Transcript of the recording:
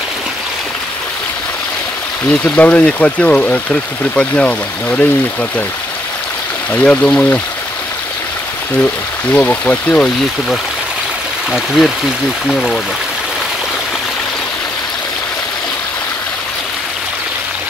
Если бы давления хватило, крышку приподняло бы. Давления не хватает. А я думаю, его бы хватило, если бы отверстий здесь не было бы.